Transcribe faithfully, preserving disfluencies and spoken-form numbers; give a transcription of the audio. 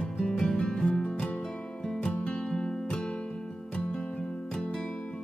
(no speech)